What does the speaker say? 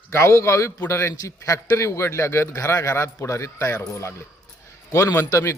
गावोगावी पुढाऱ्यांची फॅक्टरी उघडल्यागत घराघरात पुढारी तयार होऊ लागले. कोण म्हणतं मी.